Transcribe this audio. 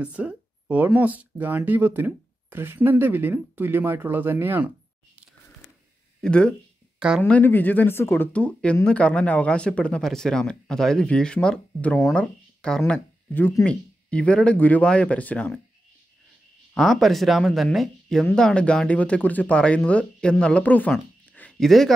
Almost ഗാണ്ഡീവത്തിനും കൃഷ്ണന്റെ വില്ലിനും തുല്യമായിട്ടുള്ളത് തന്നെയാണ്. ഇത് കർണന് വിജയധനുസ് കൊടുത്തു എന്ന് കർണൻ അവകാശപ്പെടുന്ന പരശുരാമൻ, അതായത് ഭീഷ്മർ, ദ്രോണർ, കർണൻ, രുക്മി ഇവരുടെ ഗുരുവായ പരശുരാമൻ, ആ പരശുരാമൻ തന്നെ എന്താണ് ഗാണ്ഡീവത്തെക്കുറിച്ച് പറയുന്നത് എന്നുള്ള പ്രൂഫാണ്. ഇതേ.